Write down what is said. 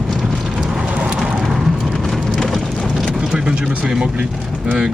Tutaj będziemy sobie mogli